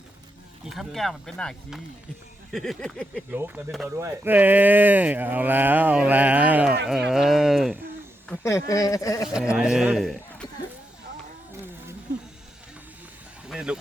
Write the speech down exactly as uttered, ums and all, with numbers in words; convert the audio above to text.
อีคำแก้วมันเป็นหน้าขี้ ลุกแล้วดึงเราด้วย เอ้ยเอาแล้วเอาแล้วเอ้ยเอ้ย นี่ลุก